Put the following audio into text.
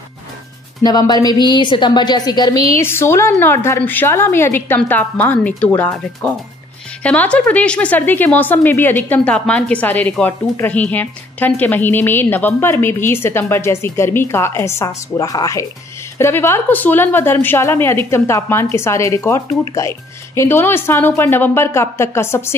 नवंबर में भी सितंबर जैसी गर्मी, सोलन और धर्मशाला में अधिकतम तापमान ने तोड़ा रिकॉर्ड। हिमाचल प्रदेश में सर्दी के मौसम में भी अधिकतम तापमान के सारे रिकॉर्ड टूट रहे हैं। ठंड के महीने में नवंबर में भी सितंबर जैसी गर्मी का एहसास हो रहा है। रविवार को सोलन व धर्मशाला में अधिकतम तापमान के सारे रिकॉर्ड टूट गए। इन दोनों स्थानों पर नवंबर का अब तक का सबसे